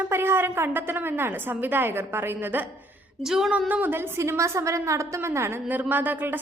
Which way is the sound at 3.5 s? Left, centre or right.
Right.